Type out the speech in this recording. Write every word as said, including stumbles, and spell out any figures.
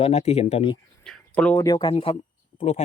แล้วนะที่เห็นตอนนี้ โปรเดียวกันครับโปร